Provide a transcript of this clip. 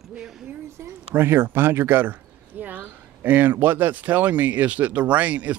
Where is that? Right here, behind your gutter. Yeah. And what that's telling me is that the rain is